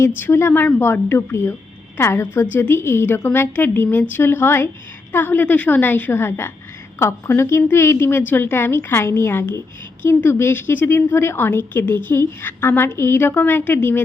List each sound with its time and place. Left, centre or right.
0.2 s a woman's voice: left